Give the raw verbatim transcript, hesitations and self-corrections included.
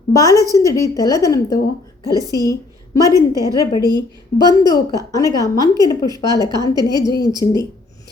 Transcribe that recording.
బాలచంద్రుడి తెల్లదనంతో కలిసి మరింత ఎర్రబడి బందూక అనగా మంకిన పుష్పాల కాంతినే జయించింది.